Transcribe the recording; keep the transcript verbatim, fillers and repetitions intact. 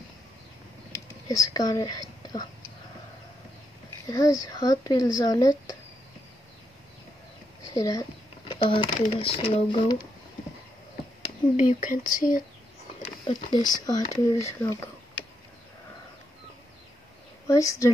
Just got it. Oh. It has Hot Wheels on it. See that? A Hot Wheels logo. Maybe you can't see it, but this Hot Wheels logo. Why is there